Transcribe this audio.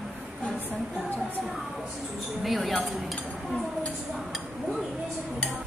提神补中气。没有药材。